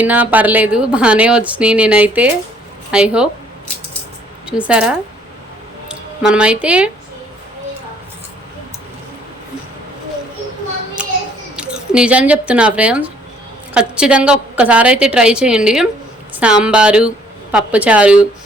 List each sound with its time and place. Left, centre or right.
0.0 s a woman's voice: centre
4.4 s a woman's voice: centre
11.0 s child singing: centre
11.5 s a woman's voice: centre